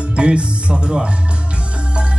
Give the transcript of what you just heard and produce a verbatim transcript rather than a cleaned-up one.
Tes satu dua.